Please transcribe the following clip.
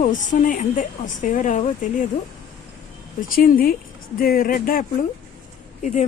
వస్తున్నాయి అంతే, వస్తాయో రావో తెలియదు. వచ్చింది ఇది రెడ్ యాపిల్. ఇది.